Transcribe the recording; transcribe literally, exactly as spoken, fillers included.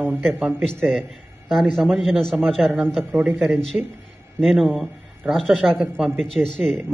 ఉంటే పంపిస్తే దానికి సంబంధించిన సమాచారాన్ని అంతా క్రోడీకరించి నేను రాష్ట్ర శాఖకు పంపించేసి.